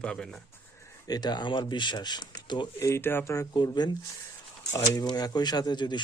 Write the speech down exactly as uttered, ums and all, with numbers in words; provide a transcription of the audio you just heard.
পাবে না, এটা আমার বিশ্বাস। তো এইটা আপনারা করবেন। এবং একই সাথে যদি।